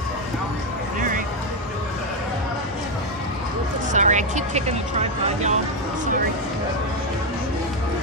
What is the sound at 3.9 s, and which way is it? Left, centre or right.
Speech, centre.